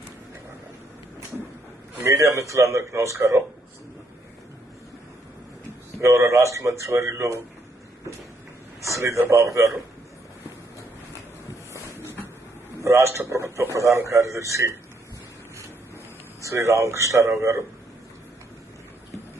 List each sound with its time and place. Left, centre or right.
2.0 s speech: right
6.0 s speech: right
8.8 s speech: right
12.8 s speech: right
16.4 s speech: right